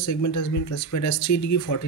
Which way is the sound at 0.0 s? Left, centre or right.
Left.